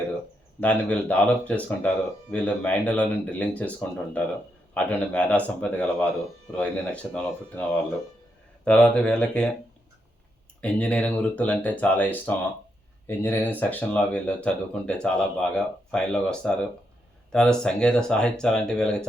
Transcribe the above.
దాన్ని వీళ్ళు డెవలప్ చేసుకుంటారు. వీళ్ళు మైండ్లోనే డ్రిల్లింగ్ చేసుకుంటుంటారు. అటువంటి మేధా సంపద గలవారు రోహిణి నక్షత్రంలో పుట్టిన వాళ్ళు. తర్వాత వీళ్ళకి ఇంజనీరింగ్ వృత్తులు అంటే చాలా ఇష్టం. ఇంజనీరింగ్ సెక్షన్లో వీళ్ళు చదువుకుంటే చాలా బాగా ఫైల్లోకి వస్తారు. తర్వాత సంగీత సాహిత్యాలు అంటే వీళ్ళకి.